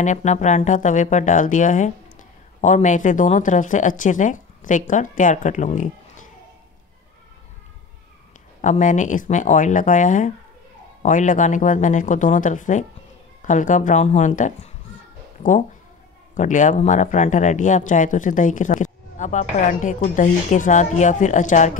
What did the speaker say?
मैंने अपना परांठा तवे पर डाल दिया है और मैं इसे दोनों तरफ से अच्छे से सेक कर तैयार कर लूँगी। अब मैंने इसमें ऑयल लगाया है। ऑयल लगाने के बाद मैंने इसको दोनों तरफ से हल्का ब्राउन होने तक को कर लिया। अब हमारा परांठा रेडी है। आप चाहे तो इसे दही के साथ, अब आप परांठे को दही के साथ या फिर अचार के।